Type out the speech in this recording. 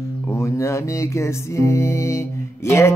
Onyame kɛseɛ yɛ.